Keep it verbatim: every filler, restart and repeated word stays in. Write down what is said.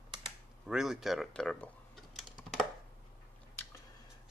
Really ter- terrible.